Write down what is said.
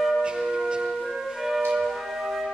(no speech)